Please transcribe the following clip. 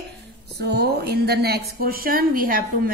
So in the next question we have to